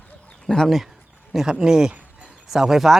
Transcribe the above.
นะครับนี่ครับนี่ เสาไฟฟ้า